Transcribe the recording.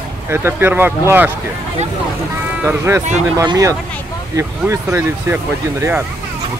Это первоклашки. Торжественный момент. Их выстроили всех в один ряд.